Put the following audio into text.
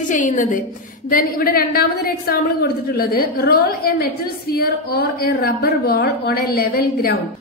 ചെയ്യുന്നത്. Then ഇവിടെ രണ്ടാമതൊരു example കൊടുത്തിട്ടുള്ളത് roll a metal sphere or a rubber ball on a level ground.